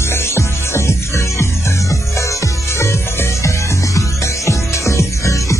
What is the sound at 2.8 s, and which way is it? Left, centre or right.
Music, left.